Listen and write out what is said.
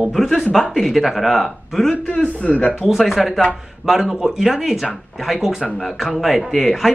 Bluetooth バッテリー出たから、Bluetooth が搭載された丸ノコいらねえじゃんってハイコーキさんが考えて、ハイ